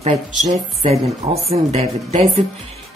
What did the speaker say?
5, 6, 7, 8, 9, 10.